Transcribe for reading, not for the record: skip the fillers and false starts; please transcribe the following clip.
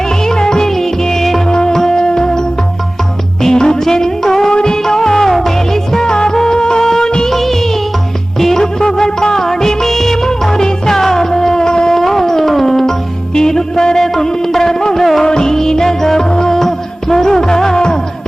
పైన వెలిగేను. తిరుచెందూరిలో వెలిసావు, నీ తిరుపుగళ్ పాడి మేము మురిసాము. తిరుపరకుండ్రములో నీ నగవు మురుగా.